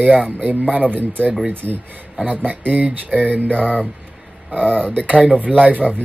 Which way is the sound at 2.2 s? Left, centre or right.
Right.